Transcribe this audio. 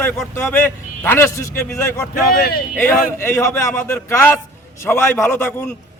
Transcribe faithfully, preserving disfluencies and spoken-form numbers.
করতে হবে, ধানের শীষকে বিজয় করতে হবে। এই এই হবে আমাদের কাজ। সবাই ভালো থাকুন।